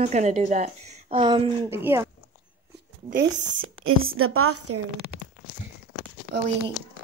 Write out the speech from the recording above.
Not gonna do that. But yeah. This is the bathroom where we